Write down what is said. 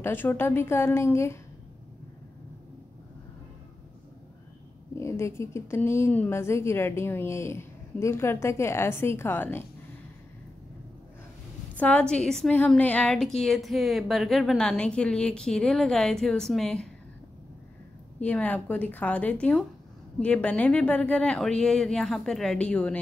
छोटा छोटा भी कर लेंगे। ये देखिए कितनी मज़े की रेडी हुई है ये, दिल करता है कि ऐसे ही खा लें। साथ जी इसमें हमने ऐड किए थे बर्गर बनाने के लिए, खीरे लगाए थे उसमें। ये मैं आपको दिखा देती हूँ, ये बने हुए बर्गर हैं और ये यहाँ पर रेडी हो रहे हैं।